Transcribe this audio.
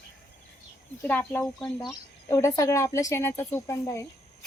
इकडं आपला उकंडा, एवढा सगळा आपला शेणाचाच उकंडा आहे.